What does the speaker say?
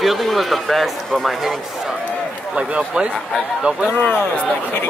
Fielding was the best, but my hitting sucked. Like, no plays? No play? No.